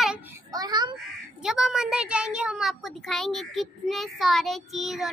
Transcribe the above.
और हम जब हम अंदर जाएंगे हम आपको दिखाएंगे कितने सारे चीज़ और।